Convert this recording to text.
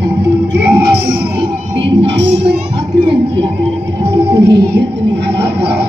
उसने देवताओं पर आक्रमण किया, उन्हें युद्ध में हराकर।